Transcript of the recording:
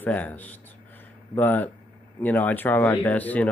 Fast. But, you know, I try my best,